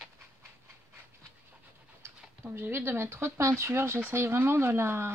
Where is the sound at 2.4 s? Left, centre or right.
Right.